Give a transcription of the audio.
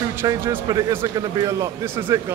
Two changes, but it isn't going to be a lot. This is it, guys.